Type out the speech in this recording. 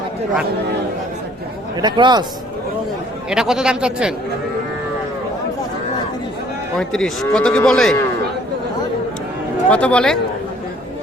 আর এটা ক্রস। এটা কত দাম চাচ্ছেন? 35। কত কি বলে? কত বলে?